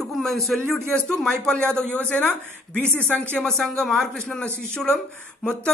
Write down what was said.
మేము సెల్యూట్ చేస్తూ మైపాల్ యాదవ్ యువసేన, బీసీ సంక్షేమ సంఘం, ఆర్ కృష్ణన్న శిష్యులం మొత్తం.